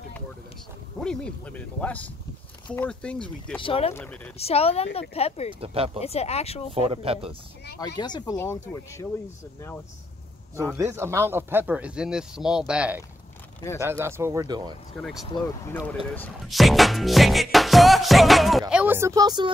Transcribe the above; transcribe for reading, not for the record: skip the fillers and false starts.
Looking forward to this. What do you mean limited? The last four things we did were all limited. Show them the pepper. The pepper. It's an actual For the pepper. Peppers. I guess it belonged to a Chili's and now it's not. So this amount of pepper is in this small bag. Yes. That's what we're doing. It's going to explode. You know what it is. Shake it, shake it, shake it. It was supposed to look